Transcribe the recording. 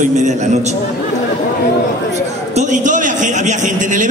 Y media de la noche. Y todavía había gente en el evento.